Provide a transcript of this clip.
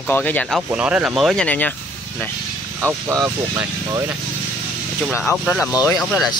Coi cái dàn ốc của nó rất là mới nha anh em nha. Này, ốc phuộc này mới này. Nói chung là ốc rất là mới, ốc rất là.